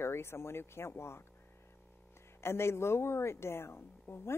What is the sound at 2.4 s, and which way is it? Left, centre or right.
Speech, left.